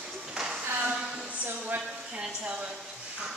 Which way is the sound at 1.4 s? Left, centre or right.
Right.